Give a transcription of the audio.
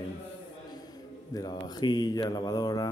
De la vajilla, lavadora.